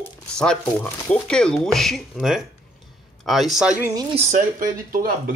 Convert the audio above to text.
Sai, porra. Coqueluche, né? Aí saiu em minissérie pela editora Abril.